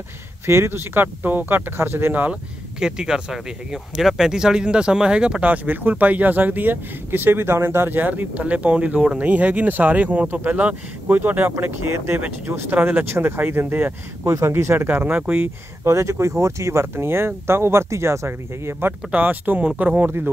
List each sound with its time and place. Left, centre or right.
0.5 s speech: right
2.8 s speech: centre; by 12.7 s right
12.7 s speech: right
13.1 s speech: right
14.2 s speech: right
15.0 s speech: right
15.8 s speech: right
19.1 s speech: right